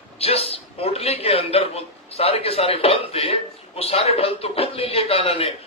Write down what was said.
जिस पोटली के अंदर वो सारे के सारे फल थे, वो सारे फल तो खुद ले लिए कान्हा ने।